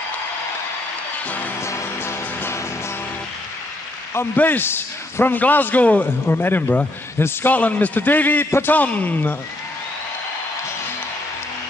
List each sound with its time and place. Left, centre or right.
1.6 s music: left
4.4 s a man's voice: left
8.7 s a man's voice: left